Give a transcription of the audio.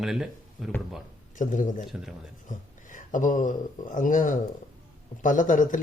ഒരു കുടുംബമാണ് ചന്ദ്രൻകുന്നേൽ. ചന്ദ്രൻകുന്നേൽ. അപ്പോൾ അങ്ങ് പലതരത്തിൽ.